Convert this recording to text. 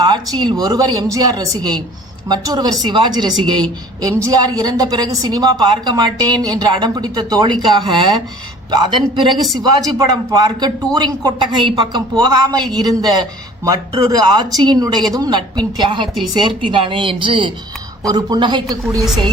ஆட்சியில் ஒருவர் எம்ஜிஆர் ரசிகை, மற்றொருவர் சிவாஜி ரசிகை. எம்ஜிஆர் இறந்த பிறகு சினிமா பார்க்க மாட்டேன் என்று அடம் பிடித்த தோழிக்காக அதன் பிறகு சிவாஜி படம் பார்க்க டூரிங் கொட்டகை பக்கம் போகாமல் இருந்த மற்றொரு ஆட்சியினுடையதும் நட்பின் தியாகத்தில் சேர்த்திதானே என்று ஒரு புன்னகைக்கக்கூடிய செய்தி.